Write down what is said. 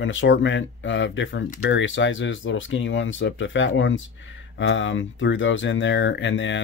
An assortment of different various sizes, little skinny ones up to fat ones. Threw those in there, and then